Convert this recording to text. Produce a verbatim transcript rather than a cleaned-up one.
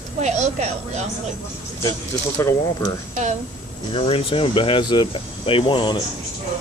Wait, look at it. It just looks like a Whopper. Oh. You're in salmon, but it has a A one on it.